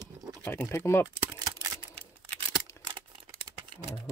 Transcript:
If I can pick them up. All